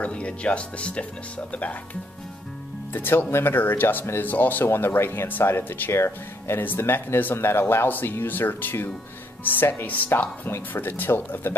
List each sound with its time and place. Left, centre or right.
0.0 s speech: left
2.9 s speech: left
3.5 s speech: left
5.9 s speech: left
6.6 s speech: left